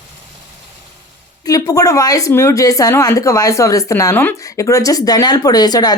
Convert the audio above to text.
Clip కూడా voice mute చేశాను, అందుకే వాయిస్ ఓవర్ ఇస్తున్నాను. ఇక్కడ వచ్చేసి ధనియాల పొడి వేసాడు.